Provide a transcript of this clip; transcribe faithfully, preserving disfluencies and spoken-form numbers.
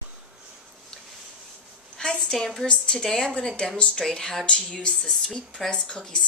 Hi Stampers, today I'm going to demonstrate how to use the Sweet Press Cookie